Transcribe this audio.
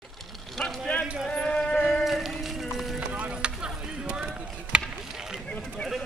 Touchdown.